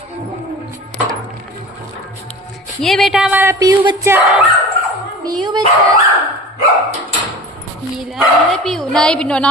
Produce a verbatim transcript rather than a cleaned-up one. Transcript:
ये बेटा हमारा पीयू बच्चा, पीयू बच्चा, ये ले पीयू नहीं।